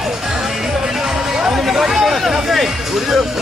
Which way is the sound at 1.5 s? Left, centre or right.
Centre.